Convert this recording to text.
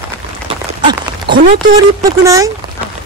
あ、この通りっぽくない？